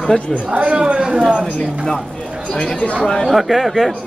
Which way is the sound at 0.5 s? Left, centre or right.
Right.